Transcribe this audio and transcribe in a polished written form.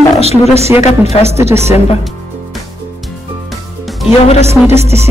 Og slutter cirka den 1. december. I år der snittes de.